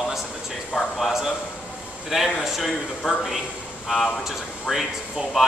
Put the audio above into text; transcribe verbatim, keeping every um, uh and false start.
Wellness at the Chase Park Plaza. Today I'm going to show you the burpee, uh, which is a great full body.